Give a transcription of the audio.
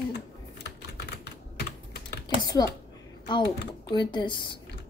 Guess what? I'll with this.